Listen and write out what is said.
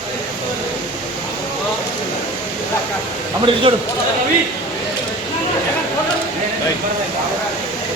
తమ్ముడు ఇటు చూడు.